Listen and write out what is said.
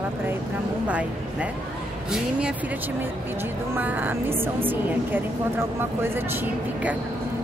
Para ir para Mumbai, né? E minha filha tinha me pedido uma missãozinha, que era encontrar alguma coisa típica.